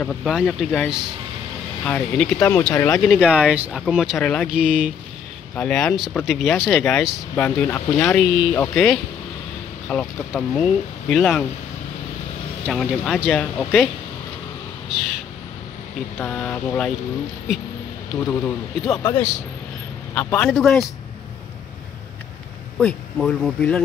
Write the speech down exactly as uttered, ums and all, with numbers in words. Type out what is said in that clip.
Dapat banyak nih guys. Hari ini kita mau cari lagi nih guys. Aku mau cari lagi. Kalian seperti biasa ya guys, bantuin aku nyari, oke? Kalau ketemu bilang, jangan diam aja, oke? Kita mulai dulu. Ih, tunggu, tunggu, tunggu. Itu apa guys? Apaan itu guys? Wih, mobil-mobilan.